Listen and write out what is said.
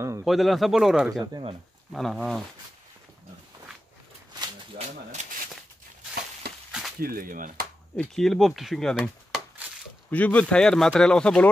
Foydalansa bo'laverar ekan. Ko'rsating mana. Mana, ha. Mana. 2 yilligi mana. 2 yil bo'pti shunga deng. Уже bu tayyor material olsa bo'laverar.